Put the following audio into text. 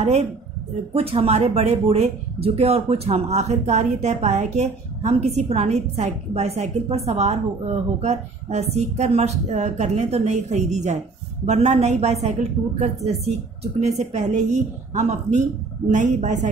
कुछ हमारे बड़े बूढ़े झुके और कुछ हम। आखिरकार ये तय पाया कि हम किसी पुरानी बाईसाइकिल पर सवार होकर सीख कर मश्क कर लें तो नई ख़रीदी जाए, वरना नई बाईसाइकिल टूट कर सीख चुकने से पहले ही हम अपनी नई बाईसाइकिल।